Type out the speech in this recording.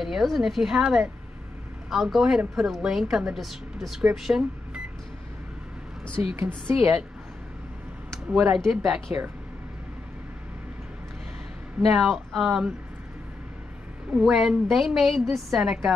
Videos, and if you haven't, I'll go ahead and put a link on the description so you can see it, what I did back here. Now, when they made this Seneca,